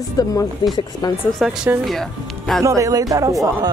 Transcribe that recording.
This is the most least expensive section. Yeah. No, That's like they laid that out for cool.